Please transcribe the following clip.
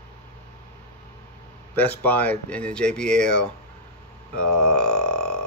Best Buy and the JBL.